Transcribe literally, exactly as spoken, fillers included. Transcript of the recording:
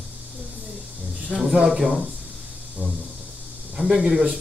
네. 정사각형. 어, 한 변 길이가.